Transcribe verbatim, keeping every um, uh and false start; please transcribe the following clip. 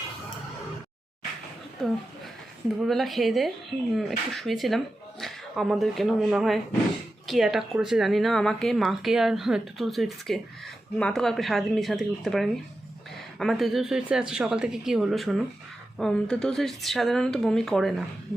তো দুপুরবেলা খেয়ে দিয়ে একটু শুয়েছিলাম। আমাদের কেন মনে হয় কী অ্যাটাক করেছে জানি না, আমাকে, মাকে আর তুতুল সুইটসকে। মা তো কালকে সারাদিন বিছানা থেকে উঠতে পারেনি। আমার তুতুল সুইটসে আজকে সকাল থেকে কী হলো শোনো। তুতুল সুইটস সাধারণত বমি করে না।